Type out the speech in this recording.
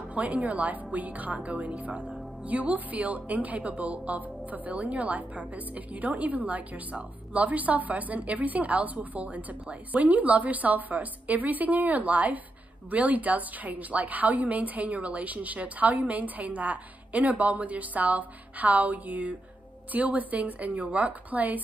Point in your life where you can't go any further. You will feel incapable of fulfilling your life purpose if you don't even like yourself. Love yourself first and everything else will fall into place. When you love yourself first, everything in your life really does change, like how you maintain your relationships, how you maintain that inner bond with yourself, how you deal with things in your workplace.